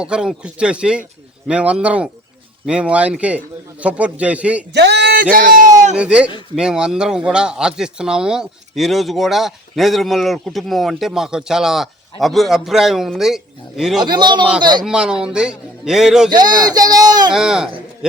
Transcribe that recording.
ఒక్కరం కృషి చేసి మేమందరం మేము ఆయనకి సపోర్ట్ చేసి అనేది మేము అందరం కూడా ఆశిస్తున్నాము. ఈరోజు కూడా నేదురుమల్లి కుటుంబం అంటే మాకు చాలా అభిప్రాయం ఉంది. ఈరోజు కూడా మాకు అభిమానం ఉంది. ఏ రోజు.